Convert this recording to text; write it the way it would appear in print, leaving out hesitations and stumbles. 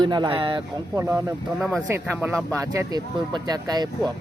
นอะไร ของพวกเราเนี่ยตอนนั้นมันเส้นทางมันลำบากใช้แต่ปืนประจาไกพวก